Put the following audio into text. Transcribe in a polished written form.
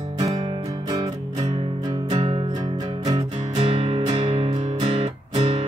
(no speech)